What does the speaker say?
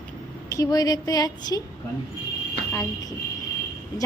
কি বই দেখতে যাচ্ছি? কালকি।